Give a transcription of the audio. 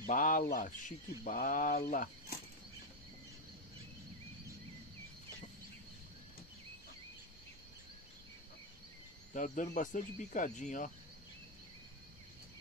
Bala, chique bala. Tá dando bastante bicadinho, ó.